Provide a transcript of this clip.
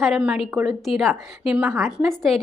ಮಾಡಿಕೊಳ್ಳುತ್ತೀರಾ. ನಿಮ್ಮ ಆತ್ಮಸ್ಥೈರ್ಯ.